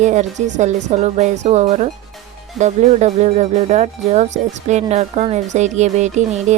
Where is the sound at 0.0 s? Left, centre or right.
Centre.